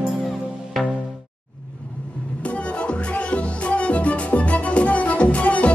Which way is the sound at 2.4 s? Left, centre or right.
Left.